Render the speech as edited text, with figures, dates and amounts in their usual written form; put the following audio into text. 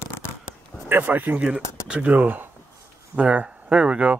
If I can get it to go there. There we go.